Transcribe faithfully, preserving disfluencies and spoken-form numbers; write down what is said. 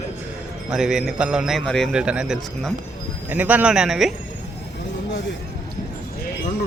మరి ఇవి ఎన్ని పనులు ఉన్నాయి, మరి ఏం రేట్ అనేది తెలుసుకుందాం. ఎన్ని పనులు ఉన్నాయి అనేవి? రెండు.